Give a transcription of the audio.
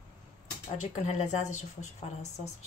ارجيكم هاللذاذة، شوفوا شوفوا على هالصوص.